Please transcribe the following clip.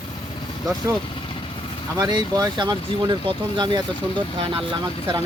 দর্শক, আমার এই বয়সে আমার জীবনের প্রথম যে আমি এত সুন্দর ধান আল্লাহ আমাকে দিছে, আমি।